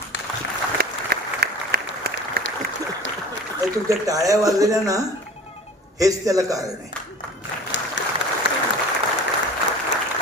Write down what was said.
हे तुमच्या टाळ्या वाजल्या ना, हेच त्याला कारण आहे.